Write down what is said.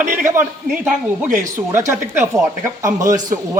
วันนี้นะครับวันนี้ทางอู่ผู้ใหญ่สู่ราชแทรกเตอร์ฟอร์ดนะครับอำเภอสุ